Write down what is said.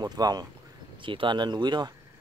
Một vòng chỉ toàn là núi thôi.